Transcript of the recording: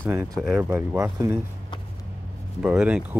Saying to everybody watching this, bro, it ain't cool.